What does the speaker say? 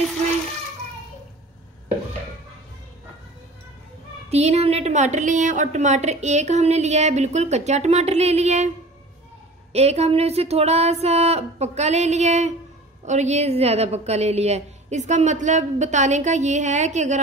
इसमें 3 हमने टमाटर लिए हैं और टमाटर एक हमने लिया है बिल्कुल कच्चा टमाटर ले लिया है, एक हमने उसे थोड़ा सा पक्का ले लिया है और ये ज़्यादा पक्का ले लिया है। इसका मतलब बताने का ये है कि अगर